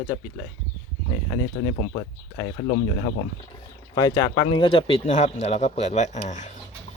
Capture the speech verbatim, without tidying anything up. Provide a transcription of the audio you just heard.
ก็จะปิดเลย นี่อันนี้ตอนนี้ผมเปิดไอ้พัดลมอยู่นะครับผม ไฟจากปลั๊กนี้ก็จะปิดนะครับ เดี๋ยวเราก็เปิดไว้อ่า